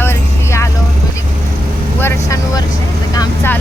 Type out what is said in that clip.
वर्षी आलो, म्हणजे वर्षानुवर्ष ह्याचं काम चालू.